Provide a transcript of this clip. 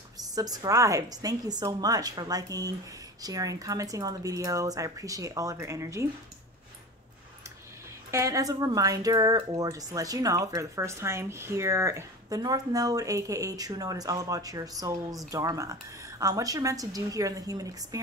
subscribed. Thank you so much for liking, sharing, commenting on the videos. I appreciate all of your energy. And as a reminder, or just to let you know, if you're the first time here, the North Node, aka True Node, is all about your soul's dharma. What you're meant to do here in the human experience.